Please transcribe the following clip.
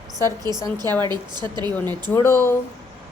સરખી સંખ્યાવાળી છત્રીઓને જોડો.